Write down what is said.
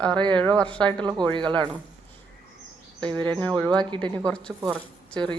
6-7 വർഷമായിട്ടുള്ള കോഴികളാണ്. അപ്പോൾ ഇവരെന്നെ ഒഴിവാക്കിയിട്ട് ഇനി കുറച്ച് ചെറിയ.